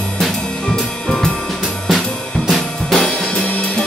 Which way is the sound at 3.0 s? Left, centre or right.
Centre.